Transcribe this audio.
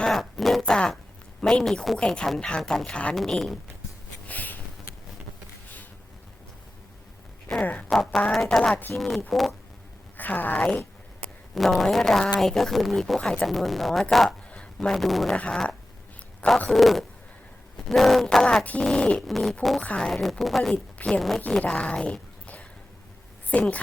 พ เนื่องจากไม่มีคู่แข่งขันทางการค้านั่นเอง ต่อไปตลาดที่มีผู้ ขาย น้อยรายก็คือมีผู้ขายจำนวนน้อยก็มาดูนะคะ ก็คือ 1. ตลาดที่มีผู้ขายหรือผู้ผลิตเพียงไม่กี่ราย สิน